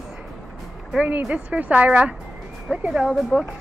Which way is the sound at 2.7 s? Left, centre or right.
Centre.